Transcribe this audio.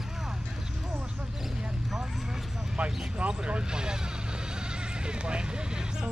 Mike, you comping or just playing? Just playing?